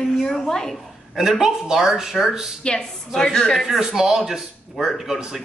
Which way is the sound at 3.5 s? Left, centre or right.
Centre.